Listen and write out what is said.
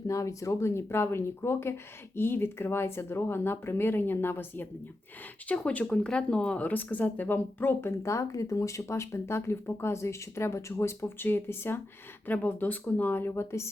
Навіть зроблені правильні кроки і відкривається дорога на примирення, на воз'єднання. Ще хочу конкретно розказати вам про пентаклі, тому що паж пентаклів показує, що треба чогось повчитися, треба вдосконалюватися.